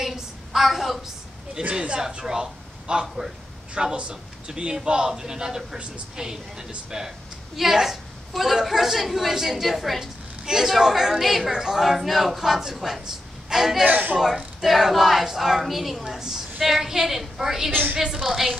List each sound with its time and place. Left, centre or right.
0.0 s a sound: centre
1.6 s a man's voice: right
2.0 s a man's voice: centre
13.8 s speech: right
14.1 s speech: centre
16.0 s a woman's voice: centre